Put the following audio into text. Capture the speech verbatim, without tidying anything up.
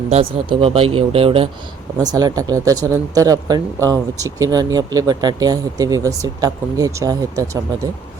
अंदाज राहतो बाबा एवढ्या एवढ्या मसाला टाकला. त्याच्यानंतर आपण चिकन आणि आपले बटाटे आहेत ते व्यवस्थित टाकून घ्यायचे आहेत त्याच्यामध्ये.